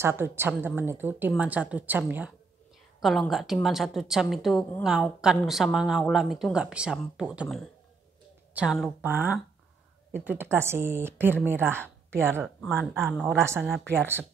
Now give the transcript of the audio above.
1 jam teman, itu diman 1 jam ya. Kalau nggak diman 1 jam itu ngaukan sama ngaulam itu nggak bisa empuk teman. Jangan lupa itu dikasih bir merah biar rasanya biar.